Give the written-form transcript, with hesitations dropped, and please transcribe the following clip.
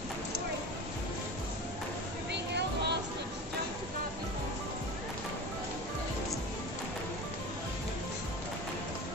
You're being held hostage. Jump to not be held hostage.